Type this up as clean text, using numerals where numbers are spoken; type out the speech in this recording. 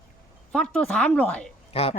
ฟัดตัว300 ครับ